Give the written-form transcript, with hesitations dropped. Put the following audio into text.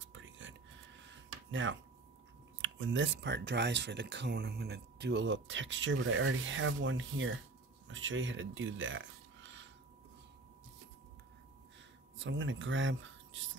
Pretty good. Now, when this part dries for the cone, I'm going to do a little texture, but I already have one here. I'll show you how to do that. So I'm going to grab just a